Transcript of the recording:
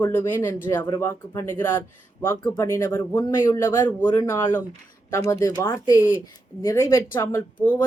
கொள்ளுவேன் என்று அவர் வாக்கு பண்ணுகிறார். வாக்கு பண்ணினவர் உண்மையுள்ளவர், ஒரு நாளும் தமது வார்த்தையை நிறைவேற்றாமல் போவ.